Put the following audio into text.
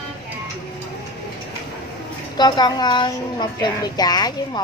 Coi con một sườn bì chả với một.